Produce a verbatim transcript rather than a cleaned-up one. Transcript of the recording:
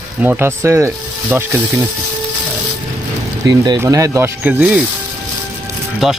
মোট হচ্ছে দশ কেজি কিনেছি তিনটাই, মানে হয় দশ কেজি, দশ।